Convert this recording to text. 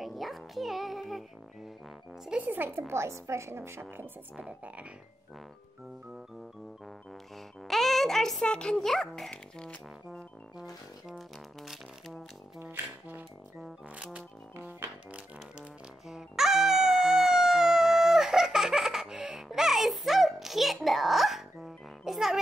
Yuck here. So this is like the boys' version of Shopkins. Let's put it there. And our second yuck. Oh! That is so cute though. It's not